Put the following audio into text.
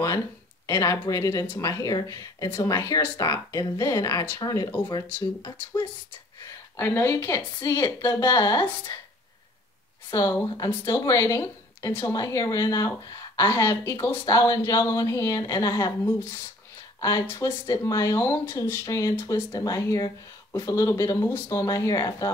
On, and I braid it into my hair until my hair stops, and then I turn it over to a twist. I know you can't see it the best, so I'm still braiding until my hair ran out. I have Ecostyling gel on hand and I have mousse. I twisted my own two-strand twist in my hair with a little bit of mousse on my hair after I